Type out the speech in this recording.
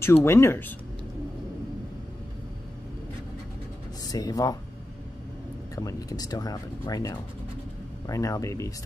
Two winners. Save all. Come on, you can still happen right now. Right now, baby.